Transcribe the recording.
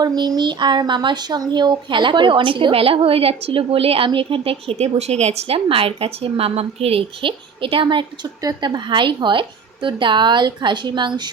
মিমি আর মামার সঙ্গে ও খেলা। পরে অনেকটা বেলা হয়ে যাচ্ছিল বলে আমি এখানটায় খেতে বসে গেছিলাম মায়ের কাছে মামামকে রেখে। এটা আমার একটা ছোট্ট একটা ভাই হয়। তো ডাল, খাসির মাংস।